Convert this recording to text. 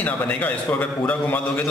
ना बनेगा। इसको अगर पूरा घुमा दोगे तो।